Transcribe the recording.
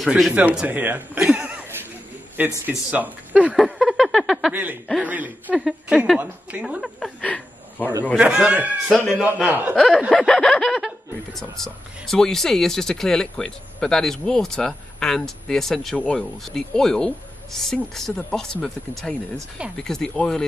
Through the filter here. It's his sock. Really, really. Clean one. Clean one? Can't remember. Certainly not now. Rupert's old sock. So what you see is just a clear liquid, but that is water and the essential oils. The oil sinks to the bottom of the containers because the oil